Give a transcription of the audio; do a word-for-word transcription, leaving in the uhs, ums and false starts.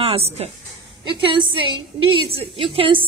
Mask. You can see these. You can.